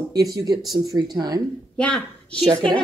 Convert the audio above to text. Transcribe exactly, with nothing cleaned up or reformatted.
If you get some free time, Yeah, she's gonna Check it out.